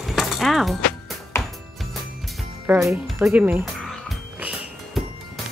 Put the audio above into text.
Ow. Brody, look at me.